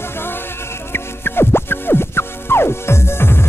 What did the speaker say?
(no speech)